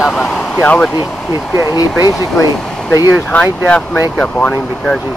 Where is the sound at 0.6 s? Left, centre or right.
Centre.